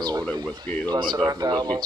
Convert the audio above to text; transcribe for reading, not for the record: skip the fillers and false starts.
Over that whiskey. Blessed art thou amongst